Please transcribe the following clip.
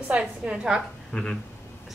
Besides, can I talk? Mm-hmm.